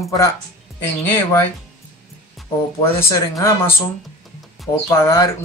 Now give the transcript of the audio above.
Compra en eBay o puede ser en Amazon o pagar.